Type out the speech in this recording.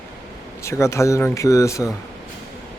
제가 다니는 교회에서.